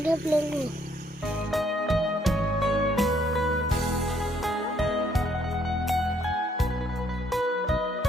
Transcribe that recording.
Blong yu.